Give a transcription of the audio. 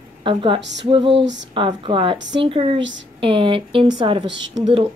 I've got swivels, I've got sinkers, and inside of a little